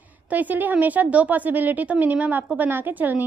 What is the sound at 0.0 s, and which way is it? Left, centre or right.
A woman's voice, centre.